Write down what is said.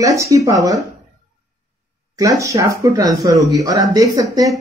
Clutch की power clutch shaft को transfer होगी। और आप देख सकते हैं।